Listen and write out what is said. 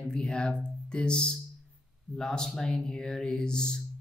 We have this last line here is